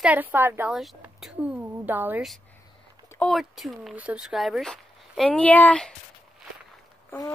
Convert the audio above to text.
Instead of $5, $2 or 2 subscribers. And yeah.